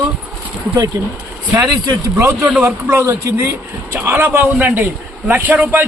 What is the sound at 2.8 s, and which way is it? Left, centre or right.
Speech, right.